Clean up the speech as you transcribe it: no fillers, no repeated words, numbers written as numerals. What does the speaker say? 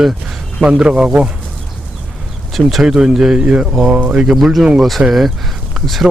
만들어가고 지금 저희도 이제 이게 물 주는 것에 새로.